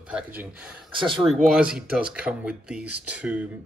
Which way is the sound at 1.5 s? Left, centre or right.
Centre.